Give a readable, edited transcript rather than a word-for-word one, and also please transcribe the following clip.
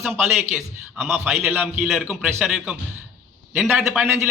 பழைய கேஸ். அம்மா ஃபைல் எல்லாம் கீழே இருக்கும், ப்ரெஷர் இருக்கும். 2015.